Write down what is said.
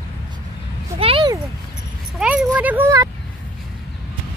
Guys वो देखो।